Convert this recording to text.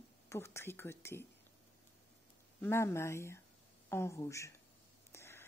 Pour tricoter ma maille en rouge.